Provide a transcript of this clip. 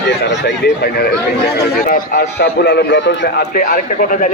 তারা চাইবে ফাইনাল। আশরাফুল আলম রতন। আজকে আরেকটা কথা জানি।